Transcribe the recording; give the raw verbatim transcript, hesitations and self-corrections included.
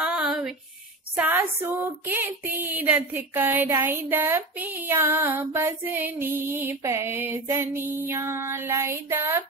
आवे। सासू के तीरथ कराई द पिया, बजनी पैजनिया लाई द।